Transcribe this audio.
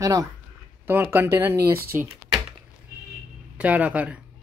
হ্যাঁ, তোমার কন্টেনার নিয়ে এসছি চা রাখার।